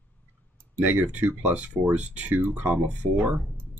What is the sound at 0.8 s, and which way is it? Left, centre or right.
Speech, right.